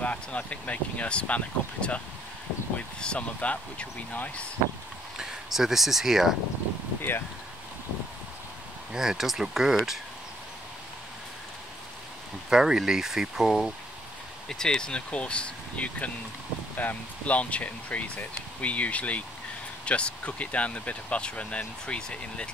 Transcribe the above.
That, and I think making a spanakopita with some of that, which will be nice. So this is here? Here. Yeah, it does look good. Very leafy, Paul. It is, and of course you can blanch it and freeze it. We usually just cook it down in a bit of butter and then freeze it in little